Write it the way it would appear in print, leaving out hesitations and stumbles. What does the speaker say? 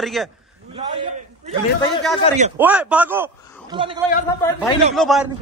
रही है। जुनेद भाई ये क्या कर रही है? ओए भागो निकलो यार, भाई निकलो बाहर।